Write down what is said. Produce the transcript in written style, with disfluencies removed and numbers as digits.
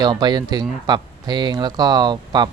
ไปจนถึงปรับเพลงแล้วก็ปรับ